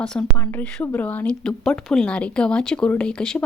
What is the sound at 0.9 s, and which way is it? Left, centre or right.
Speech, left.